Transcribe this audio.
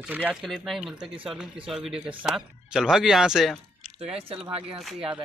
चलिए आज के लिए इतना ही, मिलते हैं किसी और दिन किसी और वीडियो के साथ। चल भाग यहाँ से। तो गाइस चल भाग यहाँ से, याद।